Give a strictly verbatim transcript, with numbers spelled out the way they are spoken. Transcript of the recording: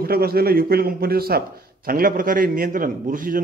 घटक असलेलं युपीएल कंपनीचं साप चांगल्या प्रकारे नियंत्रण बुरशीजन्य.